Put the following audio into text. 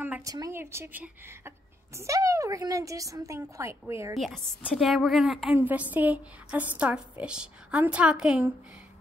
Welcome back to my YouTube channel. Today we're gonna do something quite weird. Yes, today we're gonna investigate a starfish. I'm talking.